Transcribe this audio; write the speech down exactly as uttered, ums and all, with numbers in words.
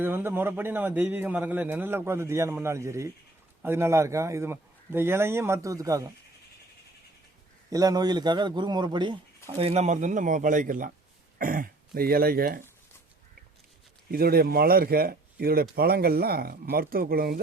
இது வந்து முறைப்படி நம்ம தெய்வீக மரங்களை நிழலில் உட்காந்து தியானம் பண்ணாலும் சரி, அது நல்லா இருக்கும். இது ம- இந்த இலையும் மருத்துவத்துக்காகும், எல்லா நோய்களுக்காக. அது குரு முறைப்படி அது என்ன மருந்துன்னு நம்ம பழகிக்கலாம். இந்த இலைக, இதோடைய மலர்க, இதோடைய பழங்கள்லாம் மருத்துவ குணம் வந்து.